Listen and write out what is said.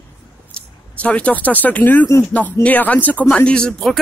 Jetzt habe ich doch das Vergnügen, noch näher ranzukommen an diese Brücke.